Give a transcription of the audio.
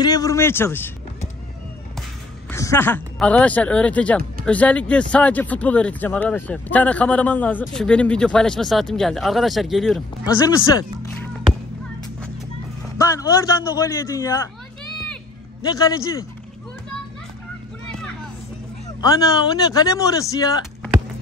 Direğe vurmaya çalış. Arkadaşlar öğreteceğim. Özellikle sadece futbol öğreteceğim arkadaşlar. Bir tane kameraman lazım. Şu benim video paylaşma saatim geldi. Arkadaşlar geliyorum. Hazır mısın? Ben oradan da gol yedin ya. Ne kaleci? Ana o ne kale mi orası ya?